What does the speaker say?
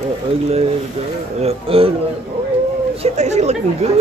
Ugly ass girl. Ugly. Oh, she thinks she looking good.